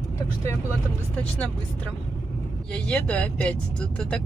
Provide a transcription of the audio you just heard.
Так что я была там достаточно быстро. Я еду опять, тут это.